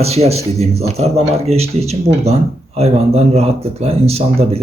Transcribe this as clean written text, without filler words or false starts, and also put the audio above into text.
Facialis dediğimiz atar damar geçtiği için buradan hayvandan rahatlıkla insanda bile.